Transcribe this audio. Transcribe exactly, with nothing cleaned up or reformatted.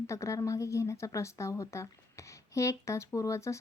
तक्रार मागे घेण्याचा प्रस्ताव होता. हे ऐकताच पूर्वाचा.